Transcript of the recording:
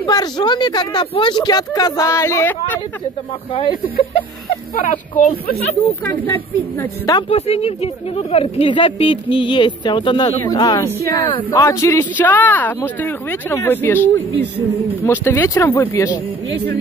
Боржоми, когда почки отказали. Махает, что-то махает. Порошком. Жду, когда пить начну. Там после них 10 минут, говорит, нельзя пить, не есть. А вот она... Нет, через час. А, через час? Может, ты их вечером выпьешь? Жру и жру. Может, ты вечером выпьешь? Вечером.